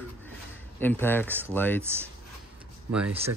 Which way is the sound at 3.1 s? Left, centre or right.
Centre.